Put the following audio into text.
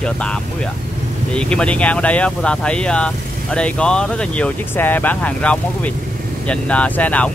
Chợ tạm quý vị ạ. Thì khi mà đi ngang ở đây á, Phú Tha thấy ở đây có rất là nhiều chiếc xe bán hàng rong đó quý vị. Nhìn xe nào cũng